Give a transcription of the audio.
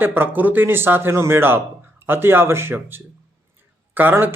પ્રકૃતિની સાથેનો મેળાપ અતિ આવશ્યક છે, કારણ.